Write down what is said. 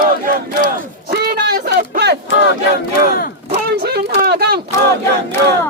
허경영! 신원섭팔 허경영! 손신하강 허경영!